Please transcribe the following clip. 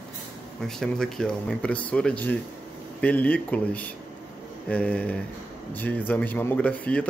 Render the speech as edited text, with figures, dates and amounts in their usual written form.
Nós temos aqui, ó, uma impressora de películas de exames de mamografia.